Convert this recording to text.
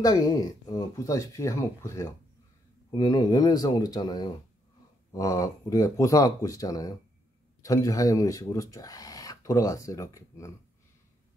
상당히 보다시피 한번 보세요. 보면은 외면성으로 있잖아요. 우리가 보상학꽃이잖아요. 전주하예문식으로 쫙 돌아갔어요. 이렇게 보면.